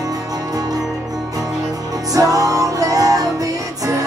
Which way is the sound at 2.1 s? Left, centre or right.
Right.